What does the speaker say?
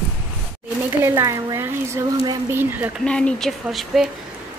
देने के लिए लाए हुए हैं। ये सब हमें अभी रखना है नीचे फर्श पे।